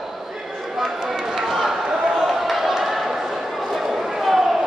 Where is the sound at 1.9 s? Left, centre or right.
Centre.